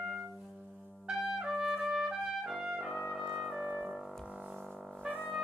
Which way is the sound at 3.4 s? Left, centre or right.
Centre.